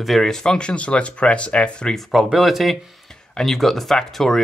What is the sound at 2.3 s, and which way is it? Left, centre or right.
Speech, centre.